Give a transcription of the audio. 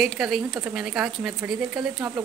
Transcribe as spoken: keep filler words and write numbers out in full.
Wait कर रही हूँ, तब तक मैंने कहा कि मैं थोड़ी देर कर लेती हूँ आप लोग।